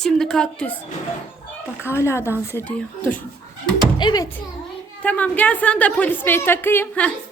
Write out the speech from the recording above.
Şimdi kaktüs. Bak hala dans ediyor. Dur. Evet. Tamam, gel sana da polis bey takayım. Heh.